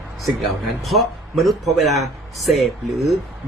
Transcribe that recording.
สิ่งเหล่านั้น เพราะมนุษย์พอเวลาเสพหรือ